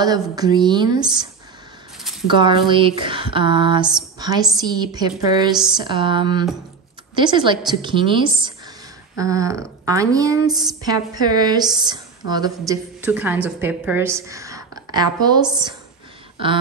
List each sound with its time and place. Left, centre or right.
0.0 s a woman's voice: centre
2.2 s a woman's voice: centre